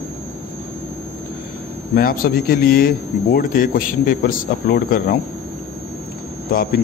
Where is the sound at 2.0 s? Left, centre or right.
Left.